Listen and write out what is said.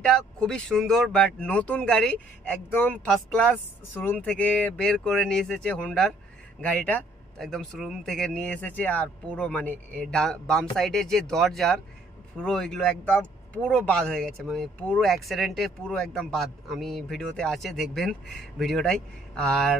এটা খুবই সুন্দর বাট নতুন গাড়ি, একদম first class showroom থেকে বের করে নিয়ে এসেছে হোন্ডার গাড়িটা, একদম শোরুম থেকে নিয়ে এসেছে। আর পুরো মানে বাম সাইডের যে দরজার পুরো এগুলো একদম পুরো বাদ হয়ে গেছে, মানে পুরো অ্যাক্সিডেন্টে পুরো একদম বাদ। আমি ভিডিওতে আছে, দেখবেন ভিডিওটাই। আর।